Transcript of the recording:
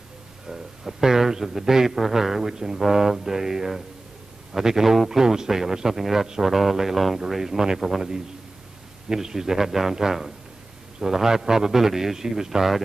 Affairs of the day for her, which involved I think an old clothes sale or something of that sort all day long to raise money for one of these industries they had downtown. So the high probability is she was tired.